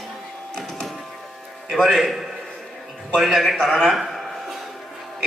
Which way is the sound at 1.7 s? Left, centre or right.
Centre.